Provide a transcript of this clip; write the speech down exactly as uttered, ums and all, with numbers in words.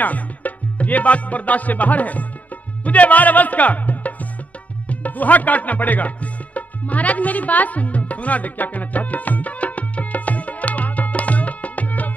ये बात बर्दाश्त से बाहर है। तुझे बारह वर्ष का दुहा काटना पड़ेगा। महाराज मेरी बात सुन लो। सुना दे, क्या कहना चाहती?